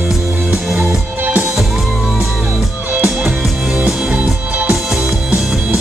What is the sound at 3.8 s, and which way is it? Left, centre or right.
Music, centre.